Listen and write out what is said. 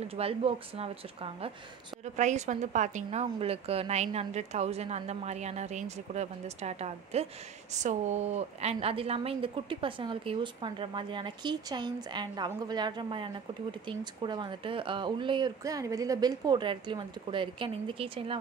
Jewel பாக்ஸ்லாம் வச்சுருக்காங்க. So இதோட price வந்து பார்த்திங்கன்னா உங்களுக்கு 900, 1000 அந்த மாதிரியான ரேஞ்சில் கூட வந்து ஸ்டார்ட் ஆகுது. ஸோ அண்ட் அது இல்லாமல் இந்த குட்டி பசங்களுக்கு யூஸ் பண்ணுற மாதிரியான key chains and அவங்க விளையாடுற மாதிரியான குட்டி குட்டி திங்ஸ் கூட வந்துட்டு உள்ளேயும் இருக்குது. அண்ட் வெளியில் பில் போடுற இடத்துலையும் வந்துட்டு கூட இருக்குது. அண்ட் இந்த கீ செயின்லாம்.